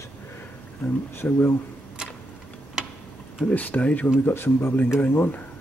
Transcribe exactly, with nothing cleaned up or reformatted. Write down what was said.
Um, so we'll, at this stage when we've got some bubbling going on,